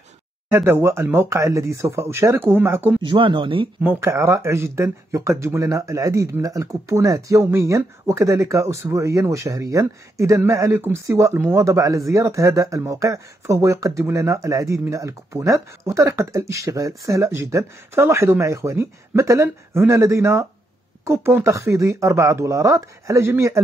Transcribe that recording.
هذا هو الموقع الذي سوف أشاركه معكم، جوانوني، موقع رائع جدا يقدم لنا العديد من الكوبونات يوميا وكذلك أسبوعيا وشهريا. إذا ما عليكم سوى المواظبة على زيارة هذا الموقع، فهو يقدم لنا العديد من الكوبونات وطريقة الاشتغال سهلة جدا. فلاحظوا معي إخواني، مثلا هنا لدينا كوبون تخفيضي 4 دولارات على جميع.